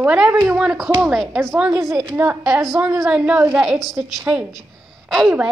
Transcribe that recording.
Whatever you want to call it, as long as I know that it's the change. Anyway.